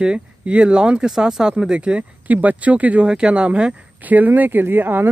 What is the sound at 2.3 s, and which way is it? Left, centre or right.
Speech, right.